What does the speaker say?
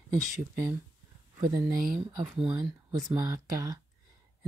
And Shuppim, for the name of one was Maacah, and